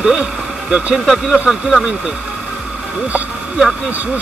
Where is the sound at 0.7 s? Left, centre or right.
Right.